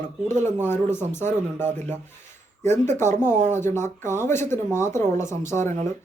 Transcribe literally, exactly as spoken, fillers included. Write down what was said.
കൂടുതലൊന്നും ആരോടും സംസാരമൊന്നും ഉണ്ടാകത്തില്ല. എന്ത് കർമ്മമാണോ ചെയ്യണം, ആ ആവശ്യത്തിന് മാത്രമുള്ള സംസാരങ്ങൾ.